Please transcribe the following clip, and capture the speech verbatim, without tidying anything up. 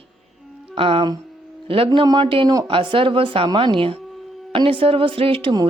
આમ લગ્ન માટેનું આ સર્વ સામાન્ય અને સર્વશ્રેષ્ઠ.